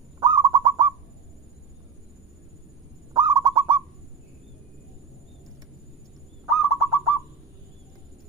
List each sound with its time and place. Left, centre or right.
0.2 s owl: right
3.1 s owl: centre
6.4 s owl: centre